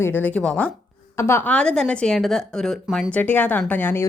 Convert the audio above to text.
വീഡിയോയിലേക്ക് പോവാം. അപ്പോൾ ആദ്യം തന്നെ ചെയ്യേണ്ടത് ഒരു മൺചട്ടിക്കകത്താണ് കേട്ടോ ഞാൻ ഈ.